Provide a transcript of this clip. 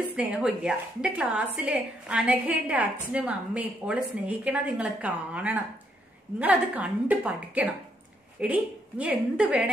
സ്നേഹമില്ല. എന്റെ ക്ലാസ്സിലെ അനഘേന്റെ അച്ഛനും അമ്മയും ഓളെ സ്നേഹിക്കണത് നിങ്ങൾ കാണണം. നിങ്ങളത് കണ്ട് പഠിക്കണം. എടി, നീ എന്ത് വേണേ.